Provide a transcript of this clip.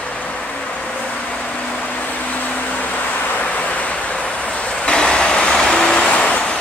(no speech)